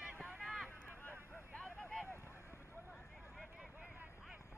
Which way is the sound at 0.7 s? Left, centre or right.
Left.